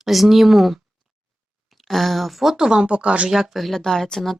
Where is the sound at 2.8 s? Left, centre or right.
Right.